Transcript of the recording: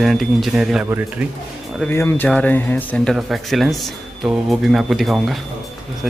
Genetic engineering laboratory. और अभी हम जा रहे हैं centre of excellence, तो वो भी मैं आपको दिखाऊंगा।